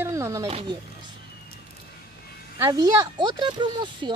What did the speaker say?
No, no me pidieron eso. Había otra promoción.